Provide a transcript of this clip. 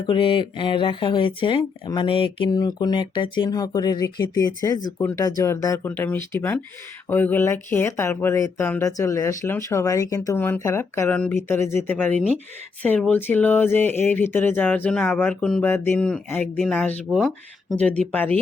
করে রাখা হয়েছে, মানে কোনো একটা চিহ্ন করে রেখে দিয়েছে যে কোনটা জর্দার কোনটা মিষ্টি পান। ওইগুলা খেয়ে তারপরে তো আমরা চলে আসলাম। সবারই কিন্তু মন খারাপ, কারণ ভিতরে যেতে পারিনি। স্যার বলছিল যে এই ভিতরে যাওয়ার জন্য আবার কোনবার দিন একদিন আসবো যদি পারি।